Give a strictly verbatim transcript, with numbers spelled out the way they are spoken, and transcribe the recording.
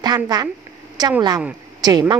Than vãn, trong lòng chỉ mong.